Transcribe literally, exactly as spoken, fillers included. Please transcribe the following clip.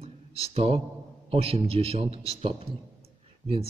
sto osiemdziesiąt stopni. Więc